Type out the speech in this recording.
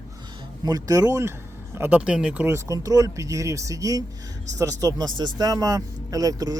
Мультируль, адаптивний круїз-контроль, підігрів сидінь, старт-стопна система, електро.